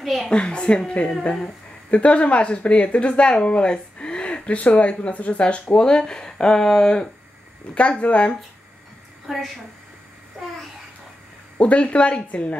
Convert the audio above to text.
Привет. Всем привет, да. Ты тоже машешь привет, ты уже здоровалась. Пришел Валик у нас уже со школы. Как дела? Хорошо. Удовлетворительно.